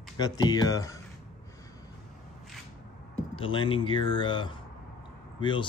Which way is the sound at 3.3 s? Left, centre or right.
Centre.